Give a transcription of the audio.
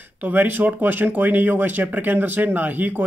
तो very short question कोई नहीं होगा इस चैप्टर के अंदर से, ना ही कोई।